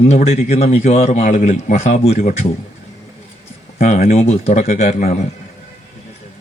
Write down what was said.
ഇന്നിവിടെ ഇരിക്കുന്ന മിക്കവാറും ആളുകളിൽ മഹാഭൂരിപക്ഷവും അനൂപ് തുടക്കക്കാരനാണ്.